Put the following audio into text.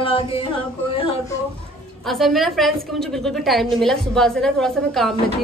के यहाँ को। असल में ना फ्रेंड्स के मुझे बिल्कुल भी टाइम नहीं मिला, सुबह से ना थोड़ा सा मैं काम में थी।